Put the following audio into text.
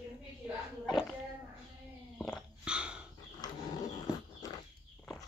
Video anggur aja, Mak.